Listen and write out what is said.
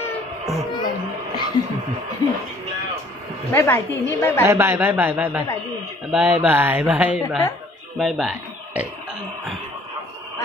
Bye bye ti ni, bye bye. Bye bye, bye bye, bye bye. Bye bye, bye bye, bye bye.